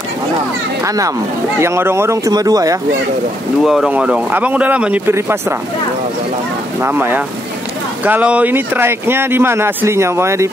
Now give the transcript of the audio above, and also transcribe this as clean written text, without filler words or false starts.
6. Yang odong-odong cuma 2 ya? Dua odong-odong. Abang udah lama nyupir di Pastra? Udah lama. Lama ya. Kalau ini trayeknya di mana aslinya? Pokoknya di